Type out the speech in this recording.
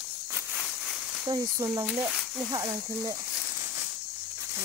Tua hi sun lang le, nilhah lang thil le.